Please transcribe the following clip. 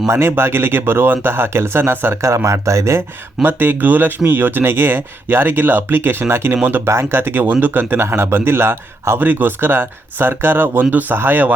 ಮನೆ ಬಾಗಿಲಿಗೆ ಬರುವಂತಹ ಕೆಲಸನ ಸರ್ಕಾರ ಮಾಡ್ತಾ ಇದೆ. ಮತ್ತು ಗೃಹಲಕ್ಷ್ಮಿ ಯೋಜನೆಗೆ ಯಾರಿಗೆಲ್ಲ ಅಪ್ಲಿಕೇಶನ್ ಹಾಕಿ ನಿಮ್ಮೊಂದು ಬ್ಯಾಂಕ್ ಖಾತೆಗೆ ಒಂದು ಕಂತಿನ ಹಣ ಬಂದಿಲ್ಲ, ಅವರಿಗೋಸ್ಕರ ಸರ್ಕಾರ ಒಂದು ಸಹಾಯ.